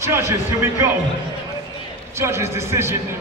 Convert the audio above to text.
Judges, here we go. Judges' decision.